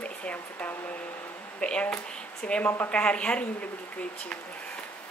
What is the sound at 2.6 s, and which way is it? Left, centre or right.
Speech, left.